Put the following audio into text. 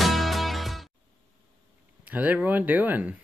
How's everyone doing?